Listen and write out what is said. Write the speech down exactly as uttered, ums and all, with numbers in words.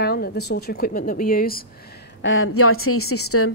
The sort of equipment that we use. Um, the I T system.